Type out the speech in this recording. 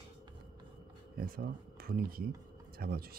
해서 분위기 잡아주시고.